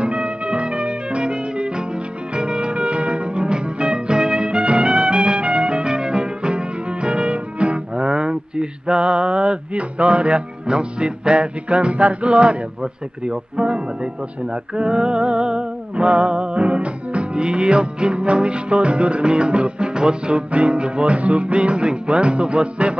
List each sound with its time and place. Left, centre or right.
0.0 s music: right
12.4 s music: right
20.5 s music: right